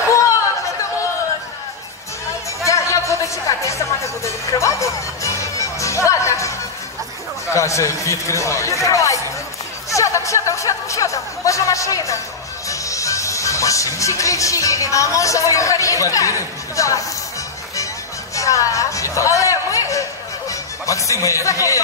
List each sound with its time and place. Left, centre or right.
2.6 s music: left
7.4 s a man's voice: left
18.3 s a sound: left